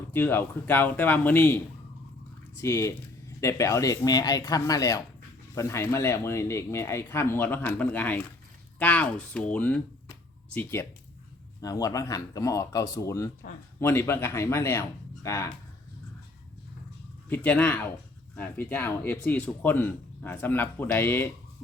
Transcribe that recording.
จื้อเอาคือเก่าแต่ว่ามื้อนี้ สิได้ไปเอาเลขแม่ไอ้ค่ำมาแล้วเพิ่นให้มาแล้วมื้อนี้เลขแม่ไอ้ค่ำงวดว่างหันเพิ่นก็ให้9047งวดว่างหันก็มาออก90 ค่ะ งวดนี้เพิ่นก็ให้มาแล้วก็ พิจารณาเอาพิจารณาเอา FC สุคนสำหรับผู้ใด